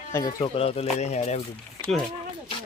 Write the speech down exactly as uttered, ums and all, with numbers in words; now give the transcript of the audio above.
અને છોકરાઓ તો લઈ લઈને હેડે બધું. શું હે?